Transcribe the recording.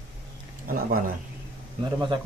Anak panah. Nah, rumah.